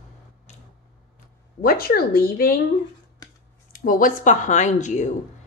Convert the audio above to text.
What you're leaving, well, what's behind you